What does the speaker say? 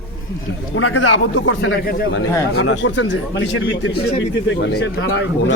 ওনাকে যে আবদ্ধ করছেন, আটক করছেন যে কিসের ভিত্তিতে? কিসের ধারায়?